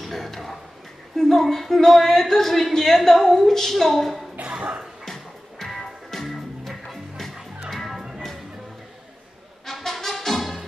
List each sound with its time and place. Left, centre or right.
0.0 s a sound: centre
1.1 s a woman's voice: centre
4.5 s music: right
5.0 s music: centre
9.7 s music: centre